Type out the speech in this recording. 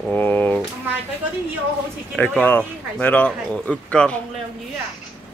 Og 同埋佢嗰啲魚，我好似見到 eitthvað 有啲係 meira og uggar. 紅亮魚啊。